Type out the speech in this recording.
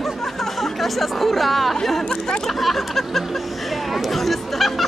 Kasia, hurra!